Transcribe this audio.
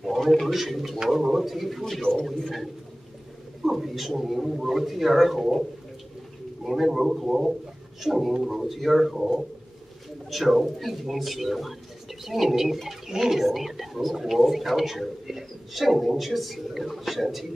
我们不是过肉体不有为主，不必顺应肉体而活。你们如果顺应肉体而活，就必定死。你们如果靠着圣灵之死，身体。